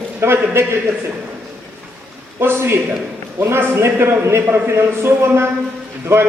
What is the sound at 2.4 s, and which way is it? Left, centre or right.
Speech, right.